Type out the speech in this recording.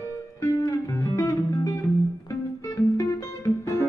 (no speech)